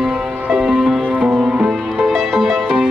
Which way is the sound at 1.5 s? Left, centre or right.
Centre.